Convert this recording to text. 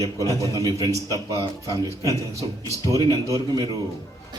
చెప్పుకోలేకపోతున్నారు మీ friends తప్ప families. So ఈ స్టోరీని ఎంతవరకు మీరు